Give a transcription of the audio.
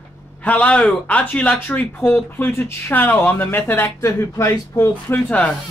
Hello, Archie Luxury Paul Pluta channel. I'm the method actor who plays Paul Pluta.